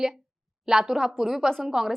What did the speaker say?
लातूर हा पूर्वीपासून काँग्रेस.